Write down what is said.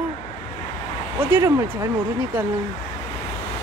꽃 이름을 잘 모르니까는.